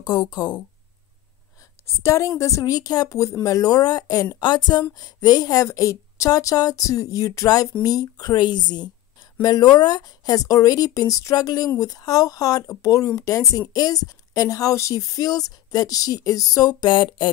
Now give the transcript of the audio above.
Coco. Starting this recap with Melora and Artem, they have a cha-cha to You Drive Me Crazy. Melora has already been struggling with how hard ballroom dancing is and how she feels that she is so bad at